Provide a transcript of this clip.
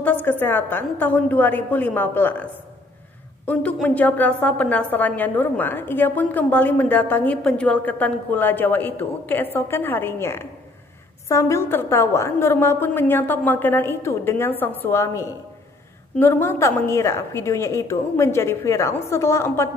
Fakultas Kesehatan tahun 2015. Untuk menjawab rasa penasarannya Nurma, ia pun kembali mendatangi penjual ketan gula Jawa itu keesokan harinya. Sambil tertawa, Nurma pun menyantap makanan itu dengan sang suami. Nurma tak mengira videonya itu menjadi viral setelah 4